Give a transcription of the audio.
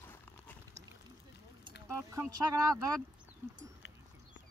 Oh, come check it out, dude.